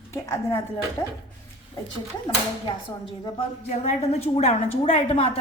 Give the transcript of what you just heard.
Okay, അതിനകത്തിലോട്ട് വെച്ചിട്ട് നമ്മൾ gas on ചെയ്തു. അപ്പോൾ ചെറുതായിട്ടൊന്ന് ചൂടാവണം. ചൂടായിട്ട് മാത്രം.